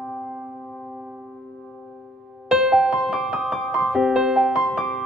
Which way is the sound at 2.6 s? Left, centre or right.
Centre.